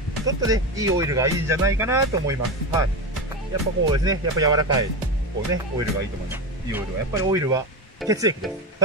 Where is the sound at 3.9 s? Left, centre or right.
Centre.